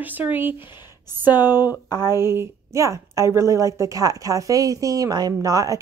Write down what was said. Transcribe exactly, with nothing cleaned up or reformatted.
So I, yeah, I really like the cat cafe theme. I am not a